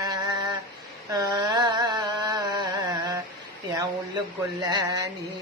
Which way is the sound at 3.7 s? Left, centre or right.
Centre.